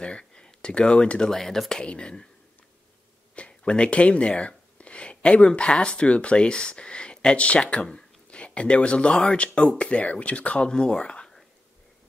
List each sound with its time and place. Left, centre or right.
0.0 s speech: centre
1.3 s speech: centre
3.3 s speech: left